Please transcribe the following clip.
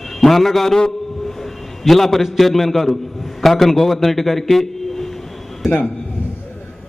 మా అన్నగారు జిల్లా పరిషత్ చైర్మన్ గారు కాకన్ గోవర్ధన్ రెడ్డి గారికి.